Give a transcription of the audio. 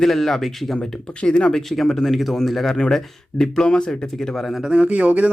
ഇതിലെല്ലാം അപേക്ഷിക്കാൻ പറ്റും. പക്ഷേ ഇതിന് അപേക്ഷിക്കാൻ പറ്റുമെന്ന് എനിക്ക് തോന്നുന്നില്ല. കാരണം ഇവിടെ ഡിപ്ലോമ സർട്ടിഫിക്കറ്റ് പറയുന്നുണ്ട്. നിങ്ങൾക്ക് യോഗ്യത.